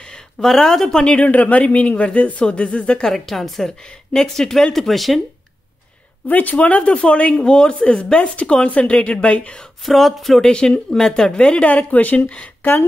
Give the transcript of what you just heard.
வராத பண்ணிடுன்ற மாதிரி meaning வருது. So this is the correct answer. Next 12th question. Which one of the following ores is best concentrated by froth flotation method? Very direct question.